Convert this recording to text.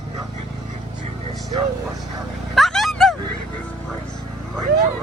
Bakit?